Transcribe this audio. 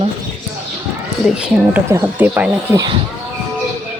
দেখি আমি ওটাকে হাত দিয়ে পাই নাকি।